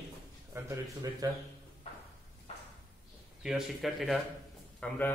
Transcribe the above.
আন্তরিক শুভেচ্ছা। প্রিয় শিক্ষার্থীরা, আমরা